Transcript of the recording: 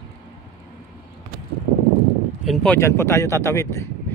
Yun po, dyan po tayo tatawid.